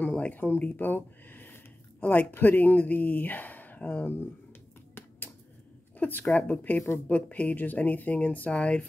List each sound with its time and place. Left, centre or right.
0.3 s speech: left
5.9 s speech: left